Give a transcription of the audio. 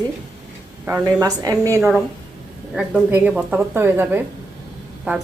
কারণ এই মাছ এমনি নরম, একদম ভেঙে ভর্তা ভর্তা হয়ে যাবে। তারপর।